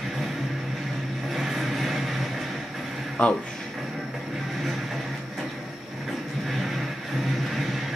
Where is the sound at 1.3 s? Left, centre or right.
Centre.